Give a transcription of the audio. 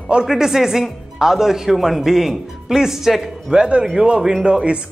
or criticizing other human being. Please check whether your window is